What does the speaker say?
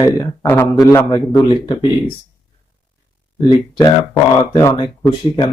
আলহামদুলিল্লাহ আমরা কিন্তু লিডটা পেয়ে গেছি। লিডটা পাওয়াতে অনেক খুশি। কেন?